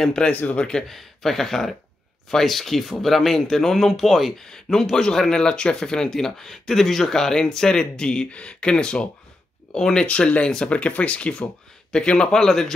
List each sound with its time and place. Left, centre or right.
0.0 s speech: centre
0.3 s speech: left
0.6 s speech: centre
0.8 s speech: centre
10.0 s speech: left